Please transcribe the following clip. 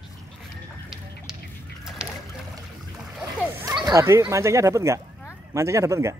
Tadi mancingnya dapat nggak? Mancingnya dapat nggak?